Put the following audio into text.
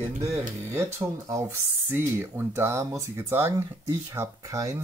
Rettung auf See. Und da muss ich jetzt sagen, ich habe kein